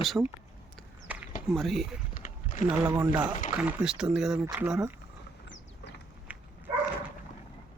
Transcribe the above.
కోసం మరి నల్లగొండ కనిపిస్తుంది కదా మిత్రులారా.